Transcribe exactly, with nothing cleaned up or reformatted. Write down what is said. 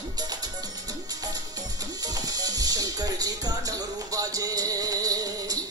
शंकर जी का डमरू बाजे।